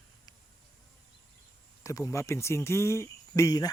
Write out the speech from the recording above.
แต่ผมว่าเป็นสิ่งที่ดีนะ